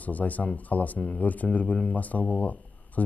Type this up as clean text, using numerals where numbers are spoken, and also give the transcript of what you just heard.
Зайсан қаласының өрт сөндіру бөлімінің бастығы.